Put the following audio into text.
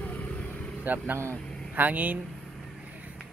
Sarap ng hangin.